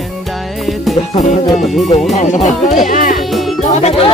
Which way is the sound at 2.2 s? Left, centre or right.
Left.